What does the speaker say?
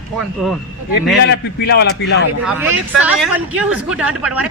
कौन? ये पीला वाला, पीला वाला, पीला वाला। आपको दिखता नहीं है? बन के उसको डांट पड़वा।